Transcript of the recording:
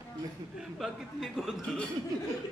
Bakit hindi ko?